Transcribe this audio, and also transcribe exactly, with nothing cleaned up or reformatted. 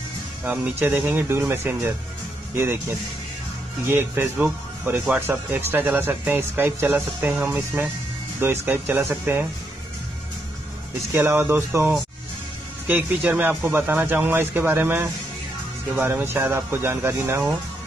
हम नीचे देखेंगे डुअल मैसेंजर, ये देखिए, ये एक फेसबुक और एक व्हाट्सअप एक्स्ट्रा चला सकते हैं, स्काइप चला सकते हैं हम, इसमें दो स्काइप चला सकते हैं। इसके अलावा दोस्तों इसके एक फीचर मैं आपको बताना चाहूँगा इसके बारे में, इसके बारे में शायद आपको जानकारी ना हो।